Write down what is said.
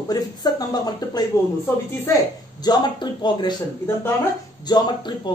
ഒരു fixed number multiply പോകുന്നു. So which is a geometric progression. ഇതെന്താണ്? Geometric.